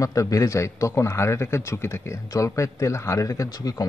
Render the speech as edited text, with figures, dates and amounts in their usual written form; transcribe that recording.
মাত্রা বেড়ে যায় তখন হার্ট অ্যাটাকের ঝুঁকি থাকে। জলপাইয়ের তেল হার্ট অ্যাটাকের ঝুঁকি কমায়।